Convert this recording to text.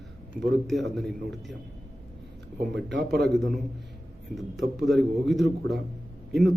ಬರುತ್ತೆ, ಅದನ್ನ ನೀನು ನೋಡ್ತೀಯ. ಒಮ್ಮೆ ಟಾಪರ್ ಆಗಿದ್ದನು ಇಂದು ತಪ್ಪು ದಾರಿಗೆ ಹೋಗಿದ್ರೂ ಕೂಡ ಇನ್ನೂ.